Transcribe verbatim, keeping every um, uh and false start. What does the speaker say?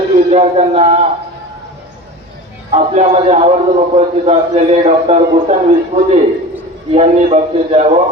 विद्यार्थ्यांना आपल्यामध्ये आवर्जून उपस्थित असलेले डॉक्टर भूषण विस्पुते यांनी बक्षीस द्यावं.